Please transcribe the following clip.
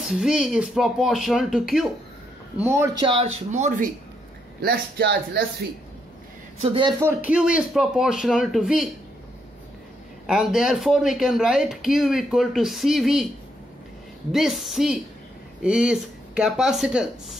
V is proportional to Q. More charge, more V. Less charge, less V. So therefore Q is proportional to V. And therefore we can write Q equal to CV. This C is capacitance.